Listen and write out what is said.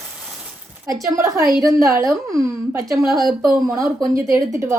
பச்சை மிளகாய் இருந்தாலும் பச்சை மிளகாய் எப்பவும் போனால் ஒரு கொஞ்சத்தை எடுத்துட்டு.